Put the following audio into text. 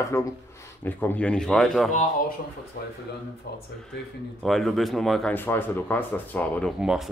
Ich komme hier nicht weiter. Ich war auch schon verzweifelt an dem Fahrzeug, definitiv. Weil du bist nun mal kein Schweißer, du kannst das zwar, aber du machst